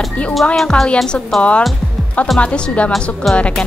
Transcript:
Berarti uang yang kalian setor otomatis sudah masuk ke rekening.